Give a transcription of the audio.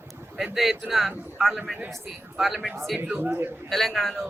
పెద్ద ఎత్తున పార్లమెంట్ సీట్లు తెలంగాణలో.